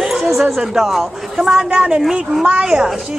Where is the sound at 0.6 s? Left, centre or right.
Centre.